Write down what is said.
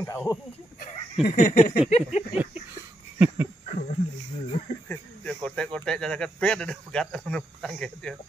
Tahun. Ya kotek-kotek jagat pet ada pegat anu tangke dia.